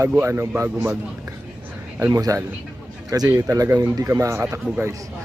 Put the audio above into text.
Bago mag almusal. Kasi talagang hindi ka makakatakbo, guys.